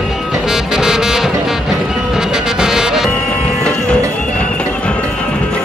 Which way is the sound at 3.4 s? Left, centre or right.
Centre.